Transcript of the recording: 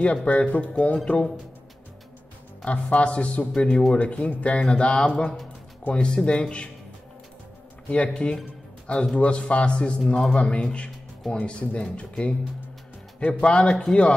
Aperto o Ctrl, a face superior aqui interna da aba, coincidente, e aqui as duas faces novamente coincidente, ok? Repara aqui, ó,